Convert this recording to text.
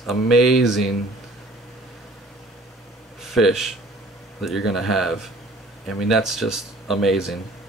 Amazing fish that you're going to have. I mean, that's just amazing.